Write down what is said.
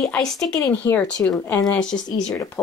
I stick it in here too, and then it's just easier to pull.